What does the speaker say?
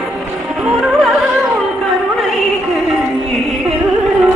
முருகா உன் கருணைக்கு.